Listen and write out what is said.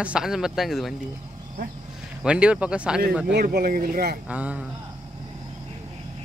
சாஞ்ச மாதிரி தான் இருக்குது வண்டி. வண்டி ஒரு பக்கம் சாஞ்ச மாதிரி. மோடு பழங்குதுல்றா. ஆ.